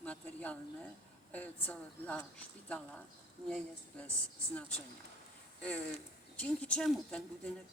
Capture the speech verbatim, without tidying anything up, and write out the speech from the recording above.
Materialne, co dla szpitala nie jest bez znaczenia. Dzięki czemu ten budynek